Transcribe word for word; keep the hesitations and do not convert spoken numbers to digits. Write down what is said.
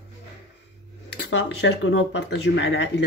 شاركونا وبارطاجيو مع العائلة.